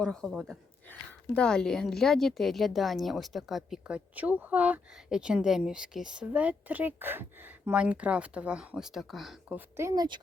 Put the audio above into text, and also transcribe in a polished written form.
Прохолода. Далі для дітей, для Дані ось така пікачуха, H&M-івський светрик, майнкрафтова ось така кофтиночка.